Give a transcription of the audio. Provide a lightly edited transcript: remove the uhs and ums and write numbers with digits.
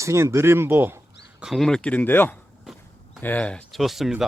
층인 느림보 강물길인데요. 예, 좋습니다.